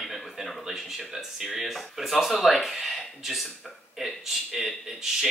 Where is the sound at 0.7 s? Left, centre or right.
Centre.